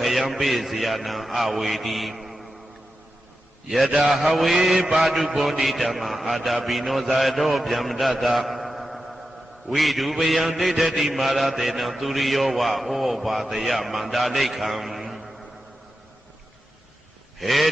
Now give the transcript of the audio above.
khayaṃ paccayānaṃ avedi. Yadā have pātubhavanti dhammā ātāpino jhāyato brāhmaṇassa vidhūpayaṃ tiṭṭhati mārasenaṃ suriyo va obhāsayamantalikkhaṃ.